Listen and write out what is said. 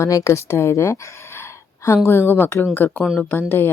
ಕಷ್ಟ ಇದೆ. ಹಾಗೂ ಹಿಂಗೂ ಮಕ್ಳನ್ನ ಕರ್ಕೊಂಡು ಬಂದೆ.